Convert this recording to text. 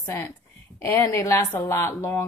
And they last a lot longer.